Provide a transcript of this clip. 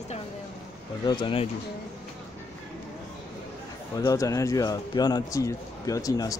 我是要讲那句，我是要讲那句啊，不要自己拿。